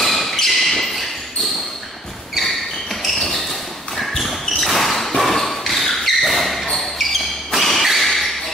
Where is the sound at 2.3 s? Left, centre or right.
Centre.